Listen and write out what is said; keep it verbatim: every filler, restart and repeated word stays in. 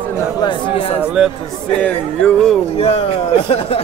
In the flesh. He Ever since I has. left the city, you. Yeah.